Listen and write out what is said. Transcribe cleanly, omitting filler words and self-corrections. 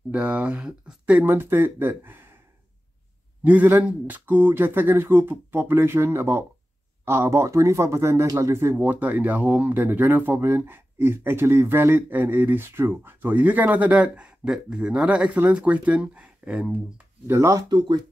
The statement said that New Zealand school, secondary school population are about 25% less likely to save water in their home than the general population is actually valid and it is true. So if you can answer that, that is another excellent question. And the last two